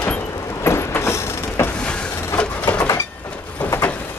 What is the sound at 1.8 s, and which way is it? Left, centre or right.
Vehicle, centre.